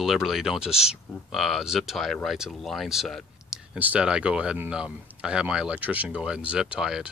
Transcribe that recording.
Deliberately don't just zip tie it right to the line set. Instead, I go ahead and I have my electrician go ahead and zip tie it.